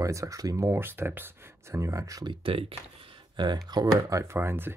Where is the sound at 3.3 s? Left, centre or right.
Right.